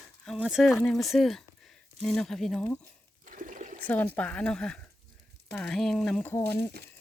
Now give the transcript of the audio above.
เอามาซื้อนี่มาซื้อ นี่เนาะค่ะพี่น้อง ซอนป่าเนาะค่ะ ป่าแห้งน้ำคอน